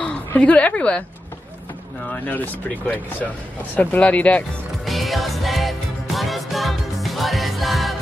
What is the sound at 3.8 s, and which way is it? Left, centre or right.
Speech, centre.